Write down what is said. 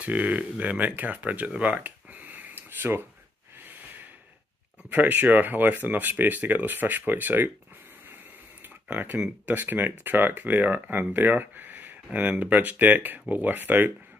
To the Metcalfe bridge at the back. So I'm pretty sure I left enough space to get those fishplates out, and I can disconnect the track there and there, and then the bridge deck will lift out.